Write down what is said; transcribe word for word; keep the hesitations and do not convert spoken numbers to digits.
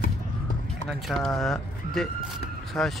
Enganchada de Sasha.